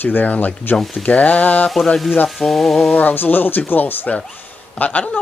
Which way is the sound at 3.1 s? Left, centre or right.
Left.